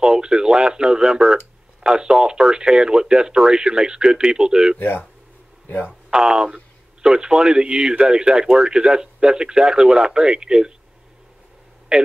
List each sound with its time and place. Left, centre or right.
0.0 s speech: centre
4.7 s speech: left
5.9 s speech: centre